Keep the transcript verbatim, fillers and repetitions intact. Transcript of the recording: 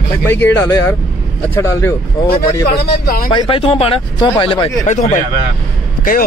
भाई भाई गेट डालो यार, अच्छा डाल रहे हो। ओ बढ़िया भाई भाई तुम पाना, तुम पाई ले भाई, भाई तुम पाई कहो।